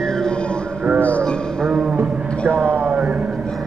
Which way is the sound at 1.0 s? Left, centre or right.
Left.